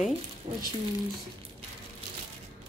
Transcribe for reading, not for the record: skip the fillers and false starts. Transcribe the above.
Which means.